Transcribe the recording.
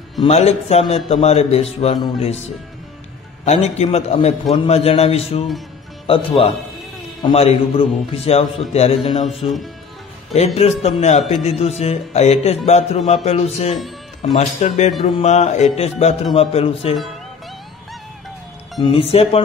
માલિક સામે તમારે બેસવાનું રહેશે. આની કિંમત અમે ફોનમાં જણાવીશું અથવા અમારી રૂબરૂ ઓફિસે આવશો ત્યારે જણાવશું. એડ્રેસ તમને આપી દીધું છે. આ એટેચ બાથરૂમ આપેલું છે. માસ્ટર બેડરૂમમાં એટેચ બાથરૂમ આપેલું છે. નીચે પણ.